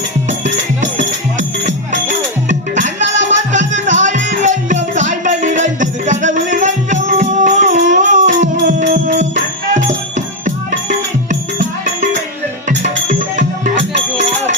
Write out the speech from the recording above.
தன்னலமற்றது தாயின் நெஞ்சம், தாய்மை நிறைந்தது கடவுளின் நெஞ்சம்.